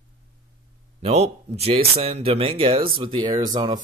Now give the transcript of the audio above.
Nope. Jasson Dominguez with the Arizona